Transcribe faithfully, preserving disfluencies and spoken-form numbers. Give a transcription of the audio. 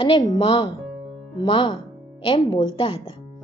અને મા મા એમ બોલતા હતા.